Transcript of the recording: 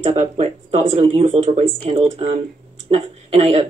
Up what I thought was a really beautiful turquoise handled knife. And I